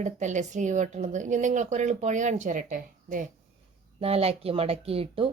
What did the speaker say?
എടുത്തല്ലേ sleeve വെട്ടണത്. ഇനി നിങ്ങൾക്കൊരു എളുപ്പവഴി കാണിച്ചു തരട്ടെ. ദേ നാലാക്കി മടക്കിയിട്ടു.